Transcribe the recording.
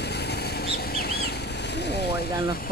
Oigan los